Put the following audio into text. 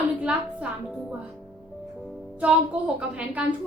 ลึกลับสามตัว จอมโกหกกับแผนการชั่ว